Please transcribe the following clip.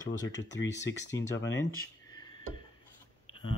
Closer to 3/16 of an inch.